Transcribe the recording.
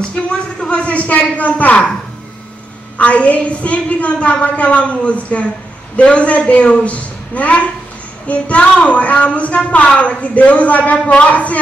Que música que vocês querem cantar? Aí ele sempre cantava aquela música, Deus é Deus, né? Então, a música fala que Deus abre a porta.